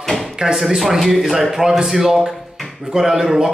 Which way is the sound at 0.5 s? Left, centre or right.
Centre.